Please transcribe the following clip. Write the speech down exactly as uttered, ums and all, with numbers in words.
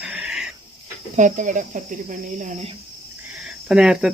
താത്ത ഇവിടെ പത്തിരി പണിയിലാണ്. അപ്പം നേരത്തെ.